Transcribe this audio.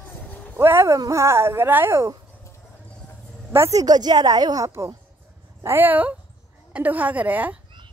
Wewe mhag Rayo. Basi gojea Rayo hapo. Rayo, endo hug Rea.